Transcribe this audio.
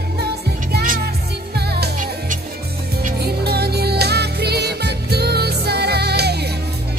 Non slegarsi mai, in ogni lacrima tu sarai.